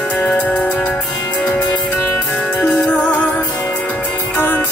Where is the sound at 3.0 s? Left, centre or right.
Left.